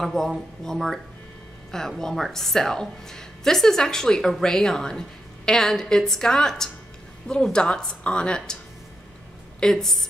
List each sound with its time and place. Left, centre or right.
0.0 s a woman's voice: centre
9.6 s a woman's voice: centre